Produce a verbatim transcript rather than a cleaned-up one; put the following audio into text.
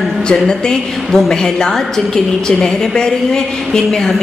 जन्नतें, वो महलात जिनके नीचे नहरें बह रही हैं, इनमें हमें।